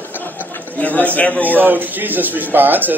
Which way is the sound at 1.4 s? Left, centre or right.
Right.